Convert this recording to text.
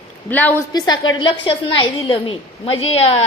Blouse पिसाकडे लक्षच नाही दिलं मी. म्हणजे.